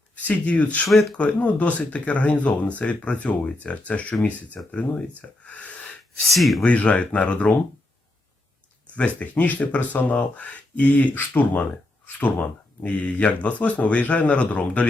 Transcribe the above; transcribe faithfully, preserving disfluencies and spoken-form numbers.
Всі діють швидко, ну, досить таки організовано, це відпрацьовується, це щомісяця тренується. Всі виїжджають на аеродром, весь технічний персонал і штурмани. Штурман Як двадцять вісім виїжджає на аеродром до.